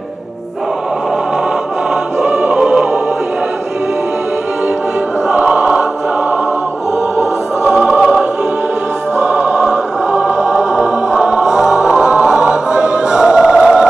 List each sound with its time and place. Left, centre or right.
2.2 s music: right
7.6 s music: centre
9.2 s choir: right